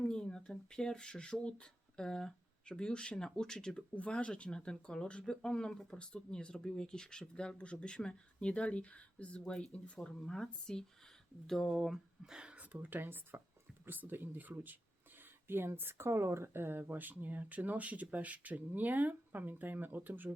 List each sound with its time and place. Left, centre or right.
0.0 s speech: centre; by 20.3 s right